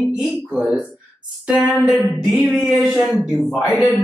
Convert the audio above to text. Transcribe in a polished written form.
Equals standard deviation divided